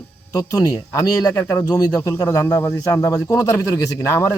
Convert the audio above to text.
তথ্য নিয়ে আমি এই এলাকার কারো জমি দখল, কারো ধান্দাবাজি চান্দাবাজি কোনো তার ভিতরে গেছে কিনা আমার।